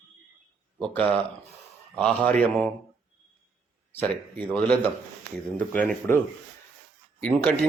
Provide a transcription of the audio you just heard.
ఒక ఆహార్యమో, సరే ఇది వదిలేద్దాం, ఇది ఎందుకు కానీ ఇప్పుడు ఇన్కంటిన్యూ.